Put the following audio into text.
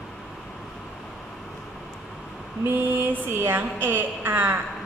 มีเสียงเอะอะ